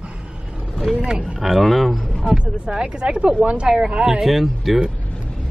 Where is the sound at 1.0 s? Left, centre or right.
Centre.